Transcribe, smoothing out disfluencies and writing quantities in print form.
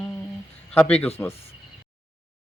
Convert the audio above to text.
Happy Christmas.